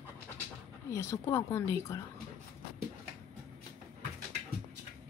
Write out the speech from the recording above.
いや、そこは混んでいいから。